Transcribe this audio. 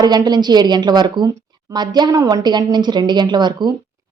6 గంటల నుంచి 7 గంటల వరకు, మధ్యాహ్నం 1 గంట నుంచి 2 గంటల వరకు.